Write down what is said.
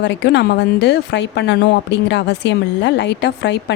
வரைக்கும் நம்ம வந்து ஃப்ரை பண்ணணும் அப்படிங்கிற அவசியம் இல்லை. லைட்டாக ஃப்ரை.